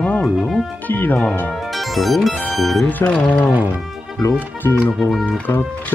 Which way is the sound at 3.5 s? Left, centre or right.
Centre.